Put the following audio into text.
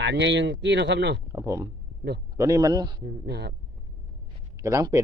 านใหญ่อย่างกี้นะครับเนาะ ครับผม ดู ตัวนี้มัน นะครับ ก่ำลังเป๋น